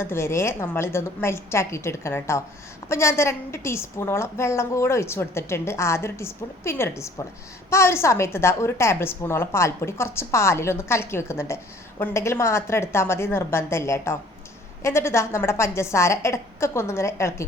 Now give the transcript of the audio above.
അതുവരെ നമ്മളിതൊന്ന് മെൽറ്റാക്കിയിട്ട് എടുക്കണം കേട്ടോ. അപ്പോൾ ഞാൻ 2 ടീസ്പൂണോളം വെള്ളം കൂടെ ഒഴിച്ച് കൊടുത്തിട്ടുണ്ട്. ആദ്യം ഒരു ടീസ്പൂൺ, പിന്നെ ഒരു ടീസ്പൂൺ. അപ്പോൾ ആ ഒരു സമയത്ത് ഇതാ 1 ടേബിൾ സ്പൂണോളം പാൽപ്പൊടി കുറച്ച് പാലിലൊന്ന് കലക്കി വെക്കുന്നുണ്ട്. ഉണ്ടെങ്കിൽ മാത്രം എടുത്താൽ മതി, നിർബന്ധമില്ല കേട്ടോ. എന്നിട്ട് ഇതാ നമ്മുടെ പഞ്ചസാര ഇടയ്ക്കൊക്കെ ഒന്നിങ്ങനെ ഇളക്കി.